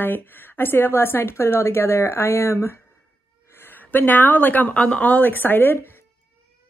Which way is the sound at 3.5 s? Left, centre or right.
Left.